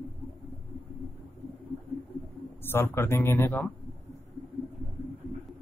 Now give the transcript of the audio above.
Solve कर देंगे इन्हें को हम।